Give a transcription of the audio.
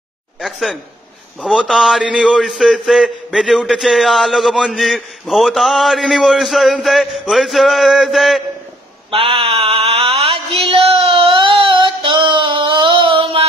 Action. Bhavatarini হইছে, বেজে উঠেছে আলোক মঞ্জির, ভবতারিণী হইছে হয়েছে। বাজিল।